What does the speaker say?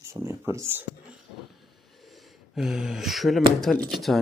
Sonra yaparız. Şöyle metal iki tane.